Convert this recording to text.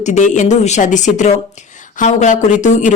ಎಂದು ವಿಷಾದಿಸಿದ್ರು. ಹಾವುಗಳ ಕುರಿತು ಇರುವ.